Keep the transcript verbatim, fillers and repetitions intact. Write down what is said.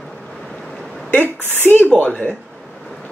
एक सी बॉल है।